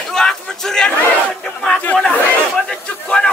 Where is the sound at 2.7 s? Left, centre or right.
Centre.